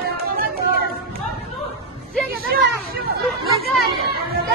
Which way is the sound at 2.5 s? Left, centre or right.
Right.